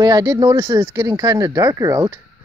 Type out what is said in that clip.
I did notice that it's getting kind of darker out.